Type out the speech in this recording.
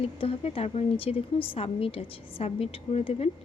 লিখতে হবে। তারপর নিচে দেখুন সাবমিট আছে, সাবমিট করে দেবেন।